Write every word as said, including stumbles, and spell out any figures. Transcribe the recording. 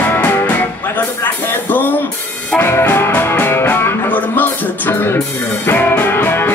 I got a blackhead boom. I got a motor too.